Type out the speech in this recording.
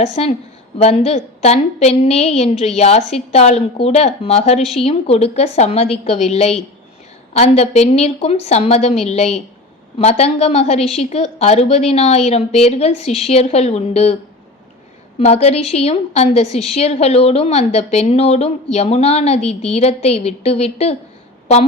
அரசன் வந்து தன் பெண்ணே என்று யாசித்தாலும் கூட மகரிஷியும் கொடுக்க சம்மதிக்கவில்லை. அந்த பெண்ணிற்கும் சம்மதம் இல்லை. மதங்க மகரிஷிக்கு 60,000 பேர்கள் சிஷ்யர்கள் உண்டு. மகரிஷியும் அந்த சிஷ்யர்களோடும் அந்த பெண்ணோடும் யமுனா நதி தீரத்தை விட்டுவிட்டு.